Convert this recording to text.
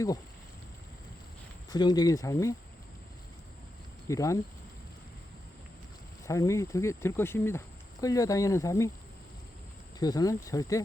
부정적인 삶이 이러한 삶이 될 것입니다. 끌려다니는 삶이 되어서는 절대.